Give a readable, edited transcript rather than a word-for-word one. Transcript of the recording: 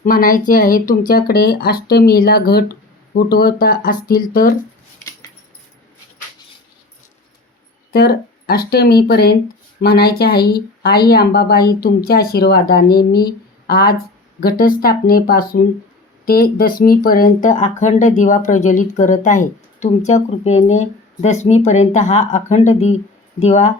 म्हणायचे आहे. तुमच्याकडे अष्टमीला घट उठवत असतील तर अष्टमीपर्यंत म्हणायचे आहे, आई अंबाबाई, तुमच्या आशीर्वादाने मी आज घटस्थापनेपासून ते दशमीपर्यंत अखंड दिवा प्रज्वलित करत आहे. तुमच्या कृपेने दशमीपर्यंत हा अखंड दिवा.